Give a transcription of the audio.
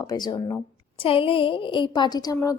জন্য। চাইলে এই পার্টিটা আমরা।